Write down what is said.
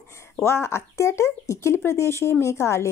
ඔයා අත් යට ඉකිලි ප්‍රදේශයේ මේක.